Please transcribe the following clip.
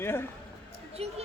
Niye? Çünkü.